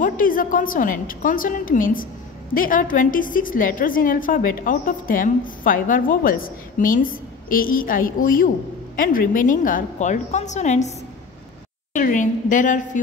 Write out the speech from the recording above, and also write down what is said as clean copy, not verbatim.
What is a consonant? Consonant means there are 26 letters in alphabet. Out of them, 5 are vowels, means A, E, I, O, U, and remaining are called consonants. Children, there are few